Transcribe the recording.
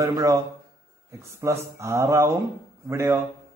വരുമ്പോഴോ X plus ആറാവും. ഇവിടെയോ?